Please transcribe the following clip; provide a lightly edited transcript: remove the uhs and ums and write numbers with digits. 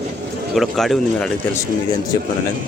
ఇక్కడ ఒక కాడి ఉంది, మీరు అడిగి తెలుసుకుంది ఇది ఎంత చెప్తున్నారు అనేది.